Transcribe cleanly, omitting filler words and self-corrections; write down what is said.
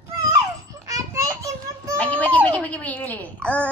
Bagi, bagi, bagi, bagi, bagi, bagi.